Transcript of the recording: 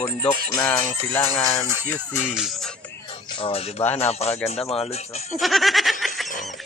Bundok ng Silangan, QC. Oh, di ba? Napakaganda mga lods, oh. Oh.